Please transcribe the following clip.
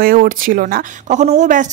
হয়ে উঠছিল না, কখনো ও ব্যস্ত।